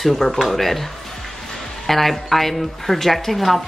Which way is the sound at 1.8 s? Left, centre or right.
Centre.